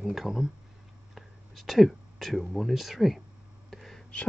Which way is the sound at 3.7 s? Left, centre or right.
Centre.